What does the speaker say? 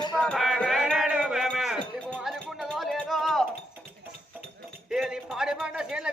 నీకు అనుకున్నదో లేదో ఏది పాడి పంట చేనుల.